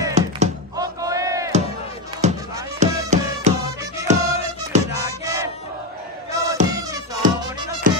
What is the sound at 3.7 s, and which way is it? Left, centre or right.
Music, centre.